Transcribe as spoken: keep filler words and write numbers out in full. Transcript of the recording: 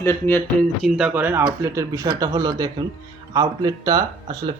নিয়ে চিন্তা করেন, আউটলেটের বিষয়টা হলো, দেখুন আউটলেটটা আসলে।